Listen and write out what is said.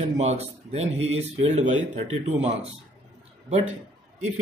Marks, then he is failed by 32 marks. But if